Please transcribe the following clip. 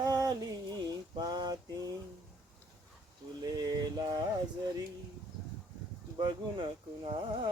आली पाती, फुले लाजरी बघून कुणा.